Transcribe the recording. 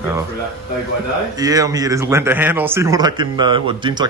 Get through that day by day. Yeah, I'm here to lend a hand. I'll see what I can, what dint I